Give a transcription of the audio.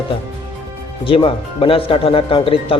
હતા, જેમાં બનાસકાંઠાના કાંકરેજ.